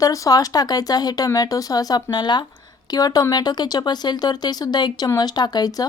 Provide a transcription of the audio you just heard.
तर सॉस टाकायचा आहे, टोमॅटो सॉस आपणाला, किंवा टोमॅटो केचप असेल तर ते सुद्धा 1 चम्मच टाकायचं.